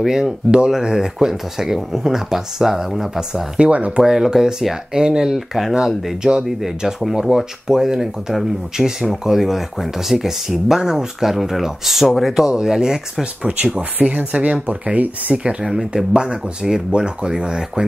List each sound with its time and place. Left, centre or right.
0.0 s speech: centre
3.5 s speech: right
4.0 s speech: centre
5.3 s speech: centre
7.0 s speech: centre
13.2 s speech: right
16.1 s speech: centre